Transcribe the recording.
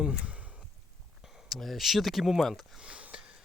Ще такий момент.